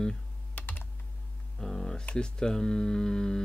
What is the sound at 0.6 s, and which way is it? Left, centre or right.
Computer keyboard, left.